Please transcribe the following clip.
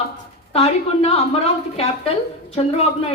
Tadikonda Amaravati capital Chandrababu Naidu.